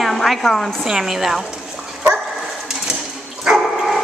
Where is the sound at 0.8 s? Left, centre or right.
Centre.